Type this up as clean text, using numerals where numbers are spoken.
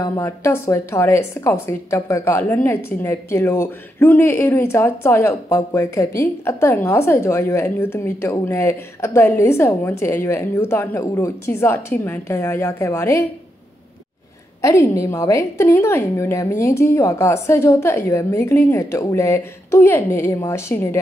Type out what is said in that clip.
မှာတပ်စွဲထားတဲ့စစ်ကောင်စီတပ်ဖွဲ့ကလက်နက်ကြီးနဲ့ပစ်လို့လူနေအိမ်တွေကြားကြောက်ရောက်ပောက်ကွဲခဲ့ပြီးအသက်50ကျော်အရွယ်အမျိုးသမီးတဦးနဲ့အသက်40ဝန်းကျင်အရွယ်အမျိုးသား2ဦးတို့ကျည်စထိမှန်ဒဏ်ရာရခဲ့ပါတယ်။အဲ့ဒီနေ့မှာပဲတနင်္သာရီမြို့နယ်မရင်ကြီးရွာကဆယ်ကျော်သက်အရွယ်မိန်းကလေးငယ်တဦးလည်းသူ့ရဲ့နေအိမ်မှာရှိနေတဲ့